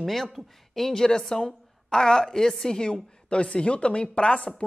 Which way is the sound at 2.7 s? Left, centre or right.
Left.